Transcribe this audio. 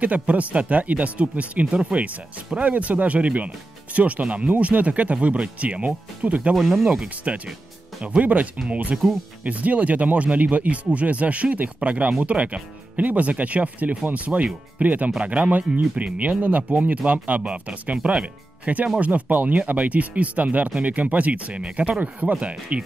Это простота и доступность интерфейса. Справится даже ребенок. Все, что нам нужно, так это выбрать тему. Тут их довольно много, кстати. Выбрать музыку. Сделать это можно либо из уже зашитых в программу треков, либо закачав в телефон свою. При этом программа непременно напомнит вам об авторском праве. Хотя можно вполне обойтись и стандартными композициями, которых хватает и